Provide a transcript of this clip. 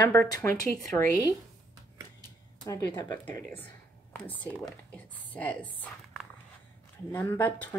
Number 23. What do I do with that book? There it is. Let's see what it says. Number